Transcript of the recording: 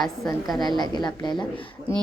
आसन करायला लागेल आपल्याला. आणि.